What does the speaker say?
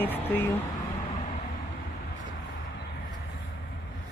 Стою.